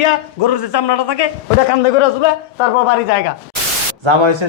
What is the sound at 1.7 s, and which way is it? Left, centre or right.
Speech, left.